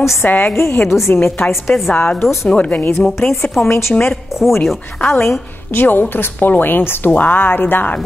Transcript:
Consegue reduzir metais pesados no organismo, principalmente mercúrio, além de outros poluentes do ar e da água.